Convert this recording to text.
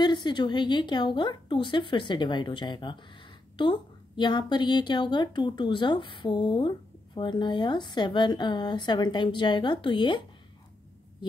फिर से जो है ये क्या होगा, 2 से फिर से डिवाइड हो जाएगा। तो यहाँ पर ये क्या होगा, 2 2 ज़ा 4, 1 आया 7, 7 टाइम्स जाएगा, तो ये।